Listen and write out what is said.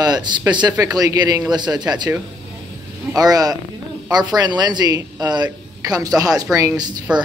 Specifically getting Lyssa a tattoo. Our friend Lindsay comes to Hot Springs for